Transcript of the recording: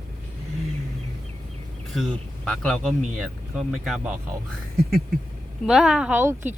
คือปลั๊กเราก็มีอะก็ไม่กล้าบอกเขา บ้าเขาคิด